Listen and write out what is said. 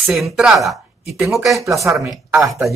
Centrada y tengo que desplazarme hasta